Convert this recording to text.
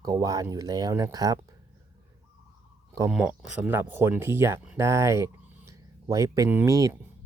กรวาลอยู่แล้วนะครับ ก็เหมาะสำหรับคนที่อยากได้ ไว้เป็นมีด